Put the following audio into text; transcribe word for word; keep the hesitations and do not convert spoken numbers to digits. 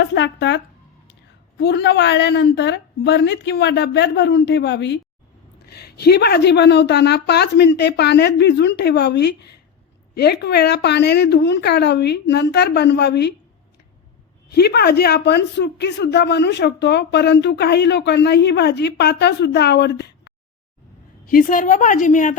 लागतात. पूर्ण वाळल्यानंतर बरणीत किंवा डब्यात भरून ठेवावी. ही भाजी बनवताना पाच मिनिटे पाण्यात भिजून ठेवावी. एक वेळा पाण्याने धुवून काढावी, नंतर बनवावी. ही भाजी आपण सुकी सुद्धा बनवू शकतो, परंतु काही लोकांना ही भाजी पातळ सुद्धा आवडते. ही सर्व भाजी मी आता.